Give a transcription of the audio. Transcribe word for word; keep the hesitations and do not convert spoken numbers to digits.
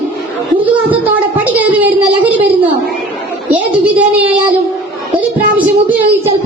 മൃദുഹാസത്തോടെ പടി കയറി വരുന്ന ലഹരി മരുന്ന് ഏതു വിധേനയായാലും ഒരു പ്രാവശ്യം ഉപയോഗിച്ചാൽ.